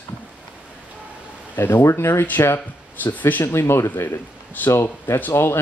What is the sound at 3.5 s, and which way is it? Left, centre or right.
Speech, left.